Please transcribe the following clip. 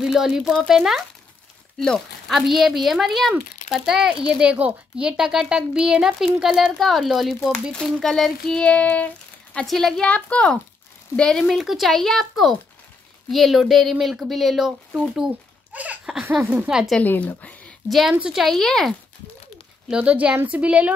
Lollipop है ना, लो। अब ये भी है मरियम, पता है ये देखो, ये टकाटक भी है ना पिंक कलर का, और लॉलीपॉप भी पिंक कलर की है। अच्छी लगी आपको? डेयरी मिल्क चाहिए आपको? ये लो डेयरी मिल्क भी ले लो, 2 2। अच्छा ले लो। जैम्स चाहिए? लो तो जैम्स भी ले लो।